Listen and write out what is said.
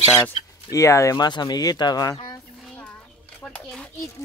Y además amiguitas, va. Ah, sí. Porque y